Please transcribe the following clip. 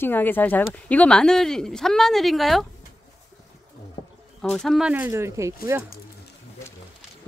싱싱하게 잘 자라고. 이거 마늘, 산마늘인가요? 산마늘도 이렇게 있고요.